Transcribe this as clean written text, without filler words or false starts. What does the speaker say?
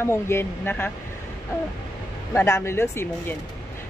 โมงเย็นนะคะ มาดามเลยเลือก4 โมงเย็น